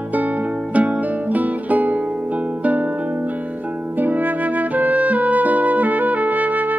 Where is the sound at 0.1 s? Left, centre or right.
Right.